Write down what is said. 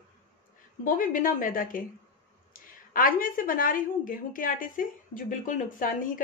वो भी बिना मैदा के। आज मैं इसे बना रही हूँ गेहूं के आटे से, जो बिल्कुल नुकसान नहीं।